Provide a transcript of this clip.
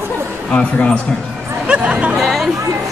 Oh, I forgot how to start.